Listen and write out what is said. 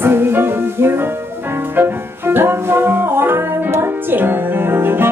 See you, the more I want you.